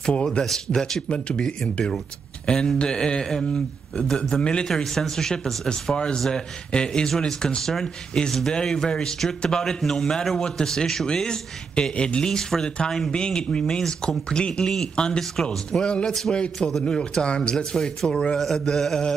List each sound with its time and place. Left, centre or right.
0.0 s speech: centre
4.6 s speech: centre
18.4 s speech: centre